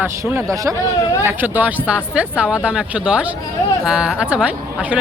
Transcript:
শুনলেন দর্শক, 110 চাচ্ছে, চাওয়া দাম 110। আচ্ছা ভাই, আসলে।